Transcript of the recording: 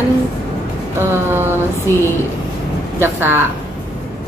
Si jaksa.